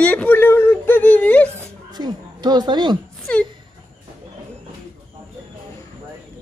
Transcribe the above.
Bien, por la voluntad de Dios. Sí, todo está bien. Sí.